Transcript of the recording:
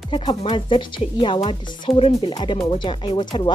Takan ma zarce iyawa da saurin bil'adama wajen aiwatarwa.